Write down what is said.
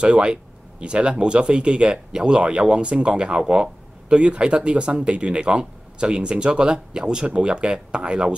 水位，而且咧冇咗飛機嘅有來有往升降嘅效果。對於啟德呢個新地段嚟講，就形成咗一個咧有出冇入嘅大漏。